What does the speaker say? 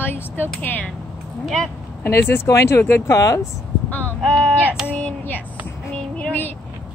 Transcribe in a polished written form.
You still can. Yep. And is this going to a good cause? Yes. I mean, yes. I mean, we don't.